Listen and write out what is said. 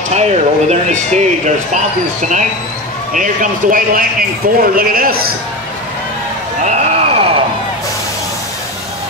Tire over there in the stage, our sponsors tonight. And here comes the White Lightning Ford. Look at this. Oh.